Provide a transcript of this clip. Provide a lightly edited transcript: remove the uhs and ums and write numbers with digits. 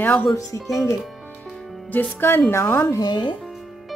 नया हुर्फ सीखेंगे जिसका नाम है।